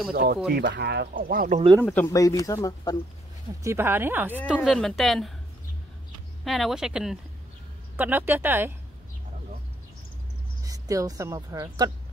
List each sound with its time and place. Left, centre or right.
0.1 s speech: right
1.9 s speech: centre
3.6 s speech: centre
4.6 s speech: centre
6.4 s speech: centre
10.6 s a woman's voice: centre